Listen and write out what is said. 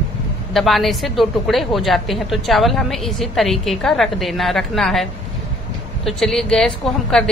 दबाने से दो टुकड़े हो जाते हैं। तो चावल हमें इसी तरीके का रखना है। तो चलिए गैस को हम कर।